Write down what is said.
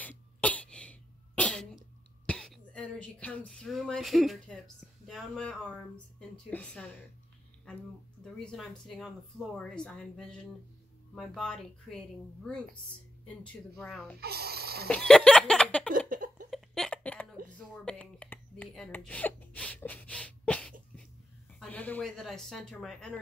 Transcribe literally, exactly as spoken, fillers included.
And the energy comes through my fingertips, down my arms, into the center. And the reason I'm sitting on the floor is I envision my body creating roots into the ground and, and absorbing the energy. Another way that I center my energy.